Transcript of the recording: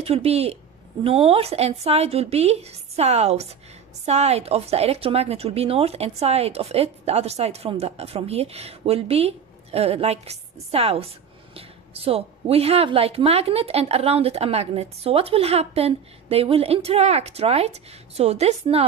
Will be north and side will be south. Side of the electromagnet will be north and side of it, the other side from here, will be like south. So we have like magnet and around it a magnet. So what will happen? They will interact, right? So this now.